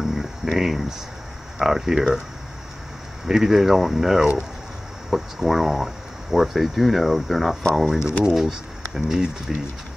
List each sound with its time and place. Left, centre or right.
0.0 s a sound: centre
1.6 s speech: centre
3.3 s speech: centre